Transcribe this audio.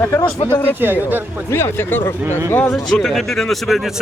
Хорош фотографировать. Ну як це хорош? Ну а зачем? Ну ты не бери на себя.